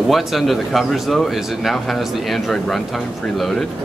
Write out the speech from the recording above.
What's under the covers though is it now has the Android runtime preloaded.